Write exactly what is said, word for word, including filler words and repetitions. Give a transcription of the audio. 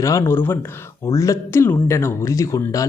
ஒருவன் உள்ளத்தில் உண்டென உறுதி கொண்டால்.